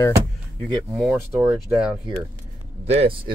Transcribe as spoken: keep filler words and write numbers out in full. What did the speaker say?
You get more storage down here. This is